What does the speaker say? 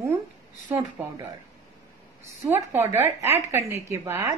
सौंठ पाउडर। सौंठ powder add करने के बाद।